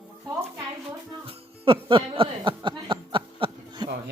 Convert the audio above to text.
ตกใจเบิดเนาะ ใจเบิดเลย